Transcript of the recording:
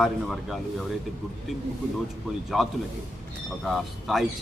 వర్గాలు ఎవరైతే గుర్తింపుకు నోచుకొని జాతులకి ఒక స్థాయి.